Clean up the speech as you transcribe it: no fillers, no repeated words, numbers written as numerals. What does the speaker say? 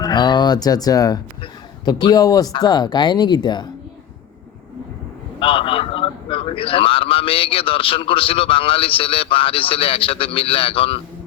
ও আচ্ছা আচ্ছা, তো কি অবস্থা, কাহিনী কিটা? মারমা মেয়েকে দর্শন করছিল বাঙালি ছেলে পাহাড়ি ছেলে একসাথে মিললে এখন।